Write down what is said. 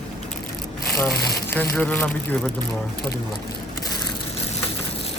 பாருங்க, செஞ்சுவரெல்லாம் விற்கிது பச்சை மிளகா, பார்த்தீங்களா?